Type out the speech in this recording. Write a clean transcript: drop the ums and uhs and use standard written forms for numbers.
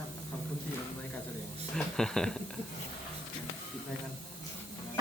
ขอบคุณที่อำนวยการแสดง ปิดไปกัน